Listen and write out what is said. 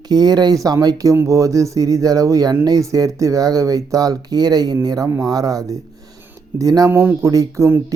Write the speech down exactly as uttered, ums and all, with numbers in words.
கீரை சமைக்கும் போது சிறிதளவு எண்ணெய் சேர்த்து வேக வைத்தால் கீரையின் நிறம் மாறாது. தினமும் குடிக்கும்.